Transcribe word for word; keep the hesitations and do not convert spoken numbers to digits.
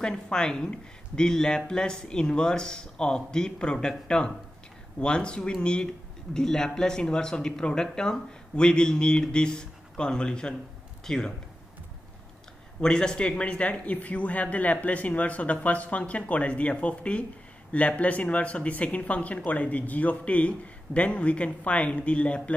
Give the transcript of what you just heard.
Can find the Laplace inverse of the product term. Once we need the Laplace inverse of the product term, we will need this convolution theorem. What is the statement is that if you have the Laplace inverse of the first function called as the f of t, Laplace inverse of the second function called as the g of t, then we can find the Laplace.